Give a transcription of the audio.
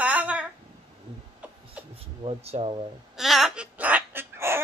What shower?